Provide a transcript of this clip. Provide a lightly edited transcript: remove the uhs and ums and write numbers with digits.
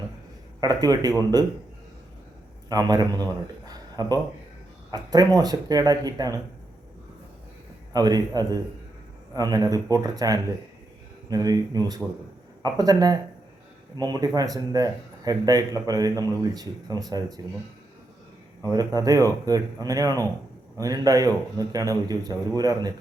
കടത്തി വെട്ടിക്കൊണ്ട് അമരം എന്ന് പറഞ്ഞിട്ട്. അപ്പോൾ അത്രയും മോശക്കേടാക്കിയിട്ടാണ് അവർ അത് അങ്ങനെ റിപ്പോർട്ടർ ചാനൽ ഇങ്ങനെ ഒരു ന്യൂസ് കൊടുത്തത്. അപ്പോൾ തന്നെ മമ്മൂട്ടി ഫാൻസിന്റെ ഹെഡായിട്ടുള്ള പലരെയും നമ്മൾ വിളിച്ച് സംസാരിച്ചിരുന്നു. അവരൊക്കെ അതെയോ, അങ്ങനെയാണോ, അങ്ങനെ ഉണ്ടായോ എന്നൊക്കെയാണ് അവർ ചോദിച്ചത്. അവർ പോലും അറിഞ്ഞിട്ടില്ല.